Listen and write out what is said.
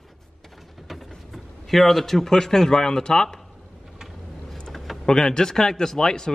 Here are the two push pins right on the top. We're gonna disconnect this light so